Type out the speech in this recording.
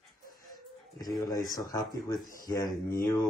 Eriola is so happy with her new